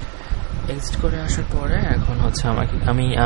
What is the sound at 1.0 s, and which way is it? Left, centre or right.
A man's voice, centre.